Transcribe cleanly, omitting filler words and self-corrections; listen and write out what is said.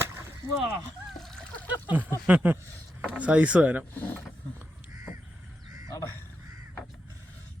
Size തരം.